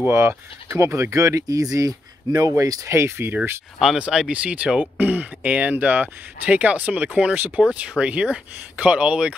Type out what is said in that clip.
Come up with a good, easy, no waste hay feeders on this IBC tote and take out some of the corner supports right here, cut all the way.